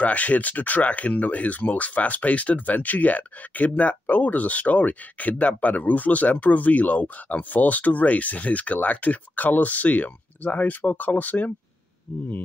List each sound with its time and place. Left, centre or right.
0.0 s speech: left